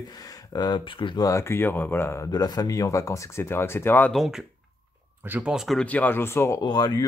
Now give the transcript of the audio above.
Puisque je dois accueillir voilà, de la famille en vacances, etc., etc. Donc, je pense que le tirage au sort aura lieu.